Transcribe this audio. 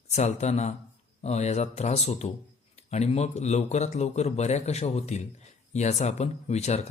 चालताना याचा त्रास होतो आणि मग लवकरात लवकर बऱ्या कशा होतील याचा आपण विचार.